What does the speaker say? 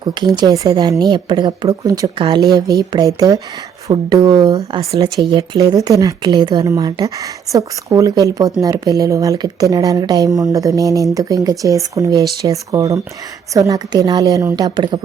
Cooking చేసేదాన్ని ఎప్పటికప్పుడు కొంచెం ఖాళీ అవి. ఇప్పుడైతే ఫుడ్ అసలు చెయ్యట్లేదు, తినట్లేదు అనమాట. సో స్కూల్కి వెళ్ళిపోతున్నారు పిల్లలు, వాళ్ళకి తినడానికి టైం ఉండదు. నేను ఎందుకు ఇంకా చేసుకుని వేస్ట్ చేసుకోవడం. సో నాకు తినాలి అని ఉంటే అప్పటికప్పుడు.